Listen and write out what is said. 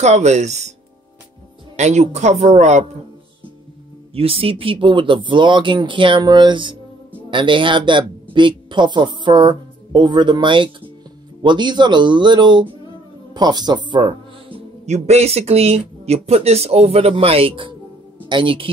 covers and you cover up, you see people with the vlogging cameras and they have that big puff of fur over the mic. Well, these are the little puffs of fur. You basically, you put this over the mic and you keep